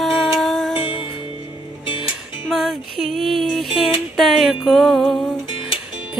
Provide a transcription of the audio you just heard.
Maghihintay ako.